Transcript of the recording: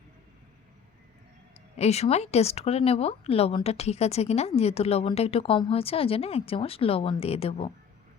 এই সময় টেস্ট করে নেব লবণটা ঠিক আছে কিনা। যেহেতু লবণটা একটু কম হয়েছে ওই জন্য 1 চামচ লবণ দিয়ে দেব।